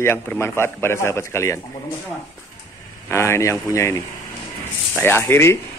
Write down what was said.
Yang bermanfaat kepada sahabat sekalian. Nah, ini yang punya ini. Saya akhiri.